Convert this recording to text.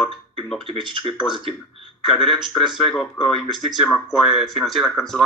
Relativno optimistička i pozitivna. Kada je reč pre svega o investicijama koje finansira Kancelarija.